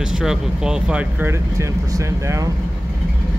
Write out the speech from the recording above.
This truck with qualified credit and 10% down.